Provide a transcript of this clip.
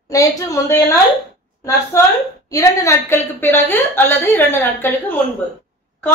நேற்று முந்தைய நாள், நர்சோன் 2 நாட்களுக்கு பிறகு அல்லது 2 நாட்களுக்கு முன்பு.